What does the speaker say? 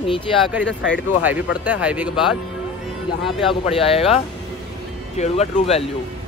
नीचे आकर इधर साइड पे वो हाईवे पड़ता है, हाईवे के बाद यहाँ पे आपको पड़ जाएगा चेड़ू का ट्रू वैल्यू।